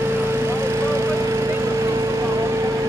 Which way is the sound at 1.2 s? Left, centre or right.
Right.